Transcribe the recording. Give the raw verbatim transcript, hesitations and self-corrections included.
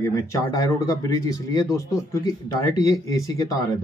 में चार डायोड का ब्रिज इसलिए दोस्तों क्योंकि डायरेक्ट ये एसी के तार है।